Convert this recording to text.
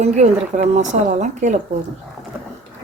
பொங்கி வந்திருக்கிற மசாலாலாம் கீழே போகும்.